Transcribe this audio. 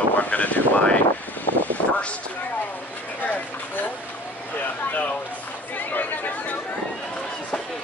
I'm going to do my first. Yeah, no, it's garbage.